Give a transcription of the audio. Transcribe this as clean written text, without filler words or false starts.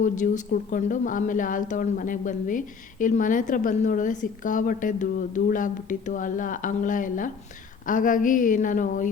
Juice ಕುಡ್ಕೊಂಡು ಆಮೇಲೆ ಹಾಲು ತೊಗೊಂಡು ಮನೆಗೆ ಬಂದ್ವಿ. ಇಲ್ಲಿ ಮನೆ ಹತ್ರ ಬಂದು ನೋಡಿದ್ರೆ ಸಿಕ್ಕಾಪಟ್ಟೆ ಧೂಳಾಗ್ಬಿಟ್ಟಿತ್ತು ಅಲ್ಲ ಅಂಗಳ ಎಲ್ಲ. ಹಾಗಾಗಿ ನಾನು.